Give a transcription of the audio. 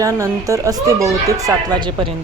नंतर असते बहुतेक 7 वाजेपर्यंत.